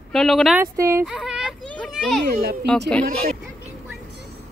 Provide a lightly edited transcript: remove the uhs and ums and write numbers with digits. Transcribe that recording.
¿Lo lograste? Oye, la pinche Marta.